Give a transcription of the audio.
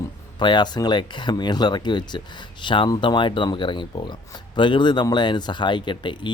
പ്രയാസങ്ങളെയൊക്കെ മേളിലിറക്കി വെച്ച് ശാന്തമായിട്ട് നമുക്ക് ഇറങ്ങിപ്പോകാം. പ്രകൃതി നമ്മളെ അതിന് സഹായിക്കട്ടെ.